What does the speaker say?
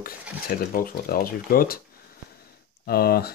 Inside the box what else we've got.